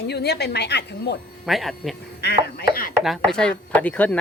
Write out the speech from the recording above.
อยู่เนี่ยเป็นไม้อัดทั้งหมด ไม้อัดเนี่ย ไม้อัด นะไม่ใช่ particle นะ